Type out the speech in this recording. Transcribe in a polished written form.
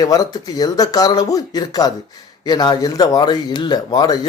வரத்துக்கு எந்த காரணமும் இருக்காது. ஏன்னா எந்த வாடையும் இல்லை. வாடை.